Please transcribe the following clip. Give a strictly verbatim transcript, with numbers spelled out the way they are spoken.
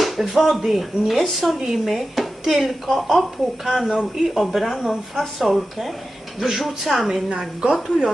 Wody nie solimy, tylko opłukaną i obraną fasolkę wrzucamy na gotującą.